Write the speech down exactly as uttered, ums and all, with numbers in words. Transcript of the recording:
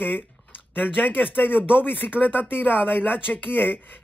Del Yankee Stadium, dos bicicletas tiradas y la chequeé.